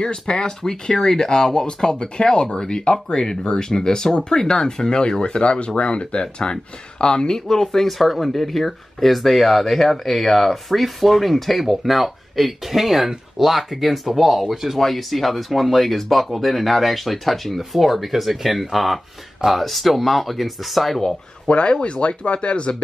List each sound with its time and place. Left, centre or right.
0.0 s speech: left; by 14.4 s centre
14.4 s speech: centre
14.8 s speech: centre
21.5 s speech: left